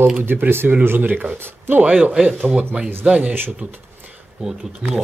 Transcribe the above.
Depressive Illusion Records. Ну, а это вот мои издания еще тут. Вот тут много.